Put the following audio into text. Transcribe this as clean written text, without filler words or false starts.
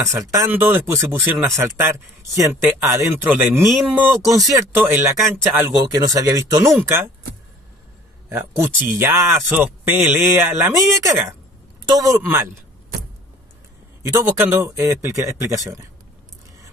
Asaltando, después se pusieron a asaltar gente adentro del mismo concierto, en la cancha, algo que no se había visto nunca. Cuchillazos, pelea, la media caga. Todo mal. Y todos buscando explicaciones.